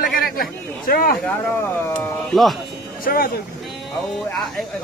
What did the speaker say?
ल।